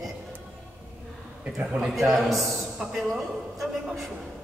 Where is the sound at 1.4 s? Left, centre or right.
Right.